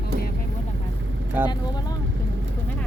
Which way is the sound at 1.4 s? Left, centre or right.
Centre.